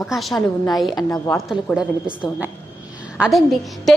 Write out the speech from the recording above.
అవకాశాలు ఉన్నాయి అన్న వార్తలు కూడా వినిపిస్తూ ఉన్నాయి. అదండి.